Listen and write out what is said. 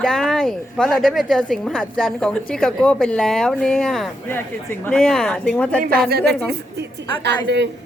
ได้ เพราะเราได้ไปเจอสิ่งมหัศจรรย์ของชิคาโกไปแล้วเนี่ย เนี่ยคือสิ่งมหัศ เนี่ยสิ่งมหัศจรรย์เพื่อนของ ที่อีกอันหนึ่ง